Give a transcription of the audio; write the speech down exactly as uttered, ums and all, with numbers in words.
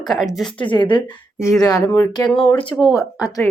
Adjust ചെയ്ത് ജീവിതകാലം മുഴുക്കെ അങ്ങ് ഓടിച്ചു പോവുക, അത്രയേ.